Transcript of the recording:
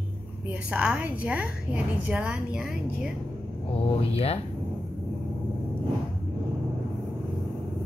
Biasa aja, ya dijalani aja. Oh iya.